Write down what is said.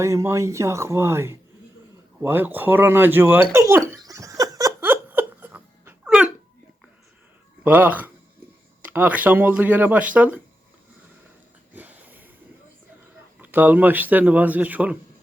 Manyak vay. Vay koronacı vay. Lan! Bak. Akşam oldu gene başladı. Bu dalma işlerini vazgeç oğlum.